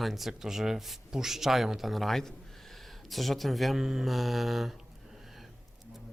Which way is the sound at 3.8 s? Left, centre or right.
Centre.